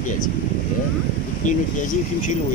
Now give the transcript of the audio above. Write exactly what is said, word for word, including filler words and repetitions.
ثلاثين اثنين وثلاثين كيمشي.